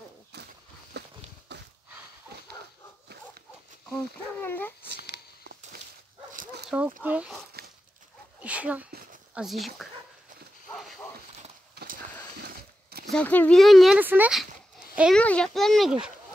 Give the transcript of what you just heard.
Korkuyorum ben de. Soğuk diye. Üşüyorum azıcık. Zaten videonun yarısını elma bacaklarımla geç.